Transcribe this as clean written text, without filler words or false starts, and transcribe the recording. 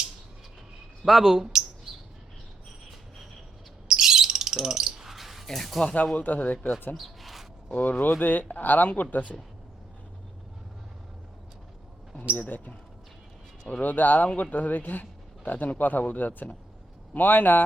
বাবু। তো এরা কথা বলতেছে, দেখতে পাচ্ছেন ও রোদে আরাম করতেছে। এই যে দেখেন, ও রোদে আরাম করতেছে দেখে তার জন্য কথা বলতে যাচ্ছে না। ময়না।